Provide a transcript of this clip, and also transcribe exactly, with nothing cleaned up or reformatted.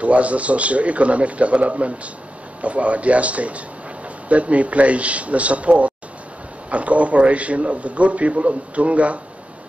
Towards the socio-economic development of our dear state. Let me pledge the support and cooperation of the good people of Tunga.